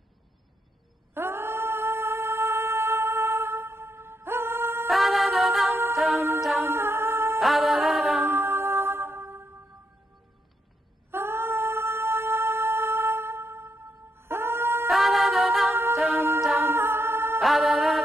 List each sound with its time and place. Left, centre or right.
1.1 s music: right
4.8 s a capella: centre
6.1 s music: right
6.4 s humming: centre
6.7 s humming: right
7.3 s music: centre
8.2 s music: right
11.1 s music: right
14.9 s a capella: centre
15.9 s music: centre
16.5 s music: right
17.4 s music: centre